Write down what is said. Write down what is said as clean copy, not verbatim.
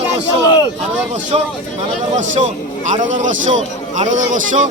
500, 8500, 8500, 8500, 8500।